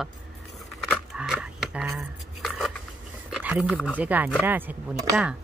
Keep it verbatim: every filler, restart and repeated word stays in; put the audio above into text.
아, 얘가 다른 게 문제가 아니라 제가 보니까.